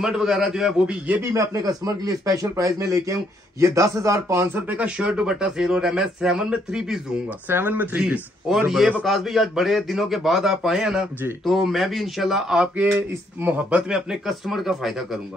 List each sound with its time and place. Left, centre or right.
0.0 s speech: centre